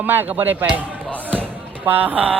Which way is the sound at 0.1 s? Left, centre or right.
Right.